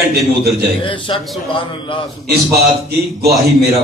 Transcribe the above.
घंटे में उतर जाएगी। बेशक, सुभान अल्लाह। इस बात की गवाही मेरा।